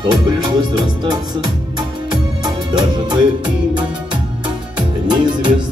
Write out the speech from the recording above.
То пришлось расстаться, даже твое имя неизвестно.